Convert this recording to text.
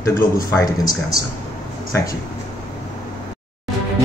the global fight against cancer. Thank you.